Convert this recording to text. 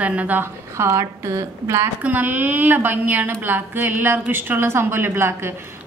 തന്നെ ദാ heart, black നല്ല ഭംഗിയാണ്. ബ്ലാക്ക് എല്ലാവർക്കും ഇഷ്ടമുള്ള സംഭവമല്ലേ ബ്ലാക്ക്.